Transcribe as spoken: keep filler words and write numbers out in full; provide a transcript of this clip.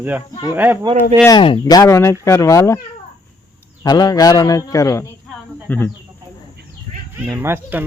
જો એ પૂરો બેન, ગારો નથી કરવો. હાલો હાલો, ગારો નથી કરવો. ને મસ્ત.